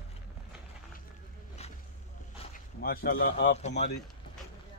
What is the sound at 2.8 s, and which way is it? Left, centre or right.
Speech, left.